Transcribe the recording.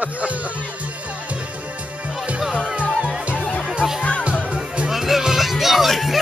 I'll never let go.